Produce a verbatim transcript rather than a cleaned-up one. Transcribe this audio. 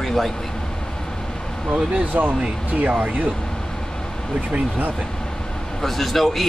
Lightly. Well, it is only T R U, which means nothing. Because there's no E.